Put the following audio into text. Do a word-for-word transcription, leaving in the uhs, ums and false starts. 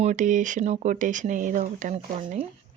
Motivation, quotation ఏదో ఒకటి అనుకోండి.